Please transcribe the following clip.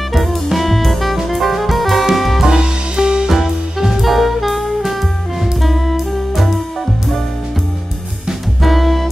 (no speech)